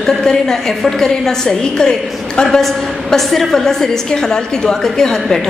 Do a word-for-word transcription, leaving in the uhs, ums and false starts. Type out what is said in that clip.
करे, ना एफर्ट करे, ना सही करे, और बस बस सिर्फ अल्लाह से रिज़्क़ हलाल की दुआ करके हाथ बैठा।